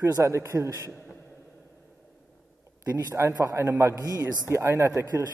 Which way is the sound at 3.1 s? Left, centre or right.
Right.